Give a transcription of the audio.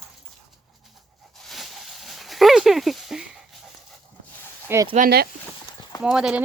Evet, ben de Muhammed Ali'nin.